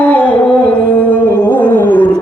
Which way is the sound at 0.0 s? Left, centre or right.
Centre.